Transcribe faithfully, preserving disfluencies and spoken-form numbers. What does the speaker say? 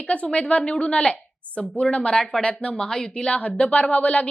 एकच उमेदवार निवडून आलाय. संपूर्ण मराठवाड्यातनं महायुतीला हद्दपार व्हावं लागलं.